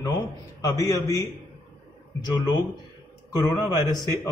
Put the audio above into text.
No, अभी अभी जो लोग कोरोना वायरस से।